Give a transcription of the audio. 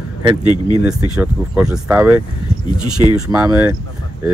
Chętnie gminy z tych środków korzystały i dzisiaj już mamy